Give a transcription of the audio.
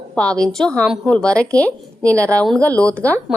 పావించు హామ్ whole వరకే నేను ఇలా రౌండ్గా లోతుగా.